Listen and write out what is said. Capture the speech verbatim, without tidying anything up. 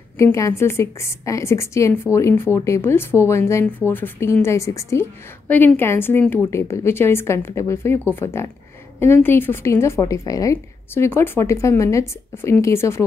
You can cancel six, uh, sixty and four in four tables, four ones and four fifteens are sixty, or you can cancel in two tables, whichever is comfortable for you, go for that. And then three fifteens are forty-five, right? So we got forty-five minutes in case of